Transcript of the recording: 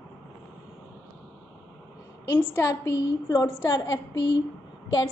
Int star p, float star fp, char.